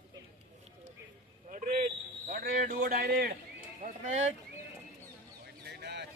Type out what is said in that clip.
Third raid, do or die raid. Third raid.